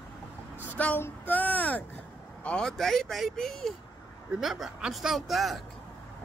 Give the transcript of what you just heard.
Stone Thug. All day, baby. Remember, I'm Stone Thug.